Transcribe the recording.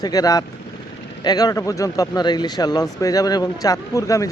থেকে রাত 11টা পর্যন্ত আপনারা ইলিশার লঞ্চ পেয়ে যাবেন। এবং চাঁদপুরগামী